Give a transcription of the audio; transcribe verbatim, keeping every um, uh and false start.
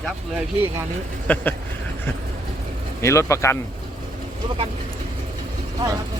ยับเลยพี่งานนี้ นี่รถประกัน รถประกันใช่ครับ